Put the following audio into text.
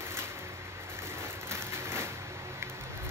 (no speech)